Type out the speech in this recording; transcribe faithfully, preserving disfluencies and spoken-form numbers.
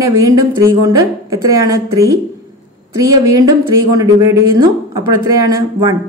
വീണ്ടും ത്രീ കൊണ്ട് എത്രയാണ്? ത്രീ. ത്രീയെ വീണ്ടും ത്രീ കൊണ്ട് ഡിവൈഡ് ചെയ്യുന്നു, അപ്പോൾ എത്രയാണ്? വൺ.